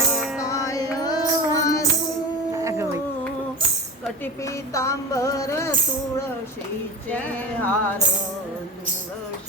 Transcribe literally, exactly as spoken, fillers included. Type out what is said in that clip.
काय वानू? कटी पीतांबर तुळशीचे हार. तुळशी.